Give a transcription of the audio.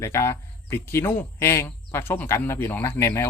แล้วก็พริกขี้หนูแห้งผสมกันนะพี่น้องนะเน้นให้